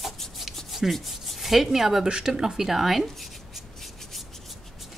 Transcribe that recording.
Fällt mir aber bestimmt noch wieder ein.